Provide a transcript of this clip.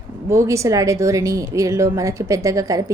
ఊగిసలాడే ధోరణి వీరిలో మనకి పెద్దగా కనిపించదు.